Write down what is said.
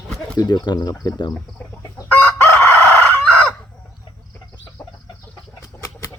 จุดเดียวกันนะครับเพชรดำ